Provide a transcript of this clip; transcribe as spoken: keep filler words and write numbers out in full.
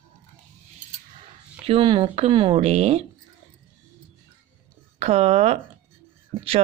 क्यों मुख मोड़े। ख। ज।